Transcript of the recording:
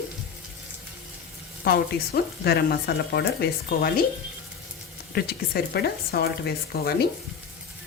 పావు tea spoon garam masala powder వేసుకోవాలి. రుచికి సరిపడా సాల్ట్ వేసుకోవాలి.